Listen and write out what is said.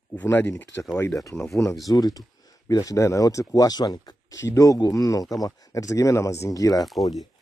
Uvunaji ni kitu cha kawaida, tunavuna vizuri tu bila shida yoyote. Kuwashwa ni kidogo mno, kama inategemea na mazingira yakoje.